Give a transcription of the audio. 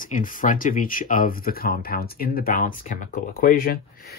In front of each of the compounds in the balanced chemical equation.